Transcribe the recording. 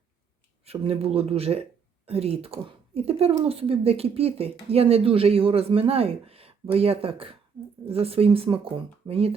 Щоб не було дуже рідко. І тепер воно собі буде кипіти. Я не дуже його розминаю, бо я так за своїм смаком. Мені